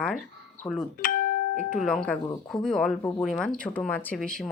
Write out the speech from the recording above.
আর হলুদ, একটু লঙ্কা গুঁড়ো, খুবই অল্প পরিমাণ, ছোটো মাছে বেশি।